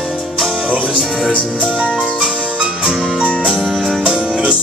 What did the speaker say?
of his presence. In a